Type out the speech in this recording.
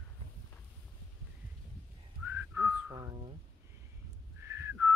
It's fine.